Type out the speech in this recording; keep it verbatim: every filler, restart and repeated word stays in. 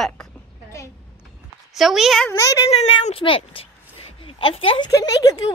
Okay. So we have made an announcement. If this can make it through.